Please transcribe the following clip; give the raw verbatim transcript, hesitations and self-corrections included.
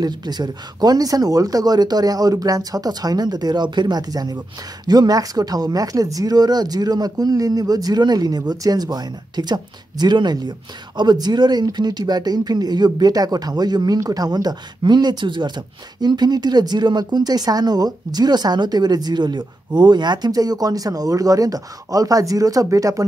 Replace गर्यो। Condition hold त गर्यो, तर यहाँ अरू ब्रान्च छ त? छैन नि त। त्यही भएर अब फेरि माथि जाने भयो। यो म्याक्सको ठाउँ हो। म्याक्सले जिरो र जिरोमा कुन लिने भयो? जिरो नै लिने भयो, चेन्ज भएन, ठिक छ, जिरो नै लियो। अब जिरो र इन्फिनिटीबाट इन्फिनि यो बेटाको ठाउँ हो, यो मिनको ठाउँ हो नि त, मिनले चुज गर्छ। इन्फिनिटी र जिरोमा कुन चाहिँ सानो हो? जिरो सानो, त्यही भएर जिरो लियो हो। यहाँ थिम चाहिँ यो कन्डिसन होल्ड गर्यो नि त, अल्फा जिरो छ, बेटा पनि।